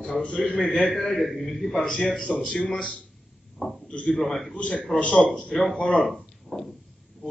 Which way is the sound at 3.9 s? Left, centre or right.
Left.